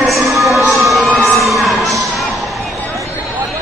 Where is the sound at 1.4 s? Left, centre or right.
Centre.